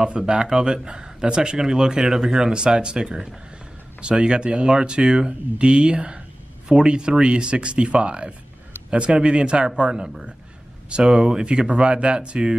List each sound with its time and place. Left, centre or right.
0.3 s speech: centre